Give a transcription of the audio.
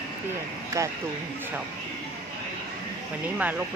เปียนการ์ตูนช็อป วันนี้มาลพ